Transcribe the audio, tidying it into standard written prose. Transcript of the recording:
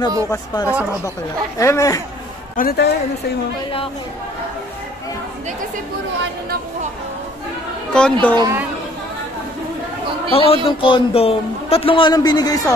Na bukas para sa mga bakla. Eh, ano tayo? Ano sa'yo mo? Wala ko. Hindi kasi puro ano nakuha ko. Condom. Ang odd ng condom. Tatlo nga lang binigay sa